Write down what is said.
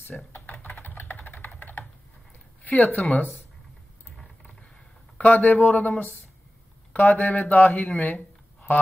Fiyatımız, KDV oranımız, KDV dahil mi?